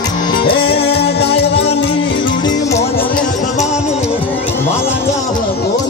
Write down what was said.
હે ડાયરાની રૂડી મોજ રે થવાનું વાલા ચાહ.